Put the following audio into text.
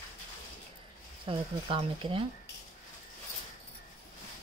So அதுக்கு காமிக்கிறேன்.